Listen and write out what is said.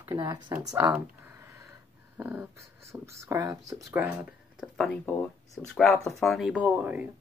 Accents. Subscribe to Funny Boy. Subscribe to Funny Boy.